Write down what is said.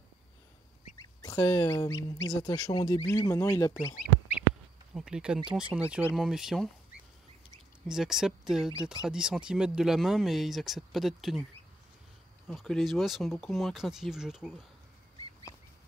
Très attachant au début, maintenant il a peur. Donc les canetons sont naturellement méfiants. Ils acceptent d'être à 10 cm de la main, mais ils acceptent pas d'être tenus. Alors que les oies sont beaucoup moins craintives, je trouve.